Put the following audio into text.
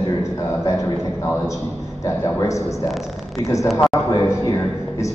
Battery technology that works with that, because the hardware here is